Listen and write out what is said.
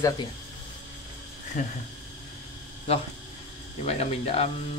Ra tiền. Rồi, như vậy là mình đã.